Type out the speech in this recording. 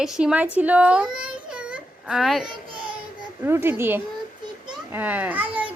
সিমাই ছিল আর রুটি দিয়ে। হ্যাঁ।